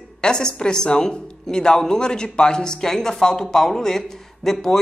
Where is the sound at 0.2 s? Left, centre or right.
Centre.